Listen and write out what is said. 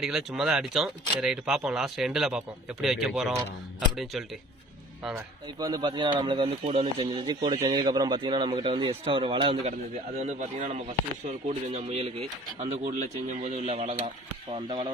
அடிக்கல, சும்மா தான் அடித்தோம். சரி ரைட்டு, பார்ப்போம், லாஸ்ட் எண்டில் பார்ப்போம் எப்படி வைக்க போகிறோம் அப்படின்னு சொல்லிட்டு. வாங்க. இப்போ வந்து பார்த்தீங்கன்னா நம்மளுக்கு வந்து கூடை வந்து செஞ்சிருச்சு. கூடை செஞ்சதுக்கப்புறம் பார்த்தீங்கன்னா நம்மகிட்ட வந்து எக்ஸ்ட்ரா ஒரு வலை வந்து கிடந்தது. அது வந்து பார்த்தீங்கன்னா நம்ம ஃபஸ்ட்டு ஃபஸ்ட்டு ஒரு கூடு செஞ்சோம் முயலுக்கு. அந்த கூடில் செஞ்சும் போது உள்ள வலை தான். ஸோ அந்த வலை.